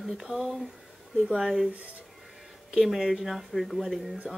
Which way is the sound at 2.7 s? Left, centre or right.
Centre.